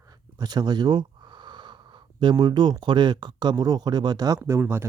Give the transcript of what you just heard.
마찬가지로 매물도 거래 급감으로 거래바닥, 매물바닥.